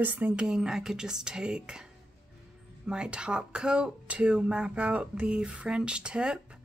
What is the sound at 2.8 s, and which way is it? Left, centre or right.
Speech, centre.